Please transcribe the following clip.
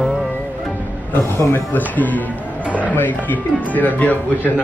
No comment po si Mikey. Sinabihan po siya na.